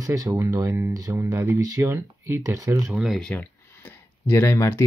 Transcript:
Segundo en segunda división y tercero en segunda división. Yeray Martí.